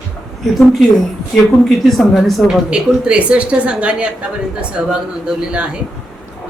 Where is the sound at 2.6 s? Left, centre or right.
Centre.